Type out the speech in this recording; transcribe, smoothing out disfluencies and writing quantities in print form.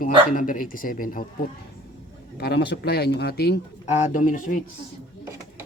Yung ating number 87 output para masuplayan yung ating domino switch.